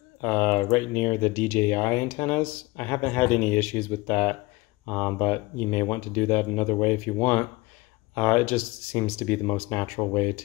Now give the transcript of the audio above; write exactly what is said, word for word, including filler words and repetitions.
uh, right near the D J I antennas. I haven't had any issues with that, um, but you may want to do that another way if you want. Uh, it just seems to be the most natural way to.